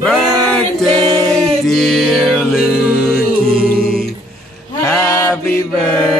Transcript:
Birthday, dear Lukey. Happy birthday.